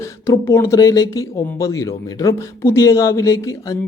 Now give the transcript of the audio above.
തൃപ്പൂണിത്തുറയിലേക്ക് 9 കിലോമീറ്ററും പുതിയകാവിലേക്ക് 5